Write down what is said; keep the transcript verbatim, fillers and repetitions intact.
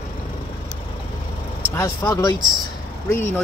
It has fog lights, really nice.